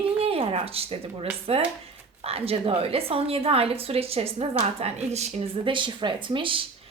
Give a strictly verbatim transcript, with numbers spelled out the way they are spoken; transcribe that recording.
Yeniye yer aç dedi burası. Bence de öyle. Son yedi aylık süreç içerisinde zaten ilişkinizi deşifre etmiş.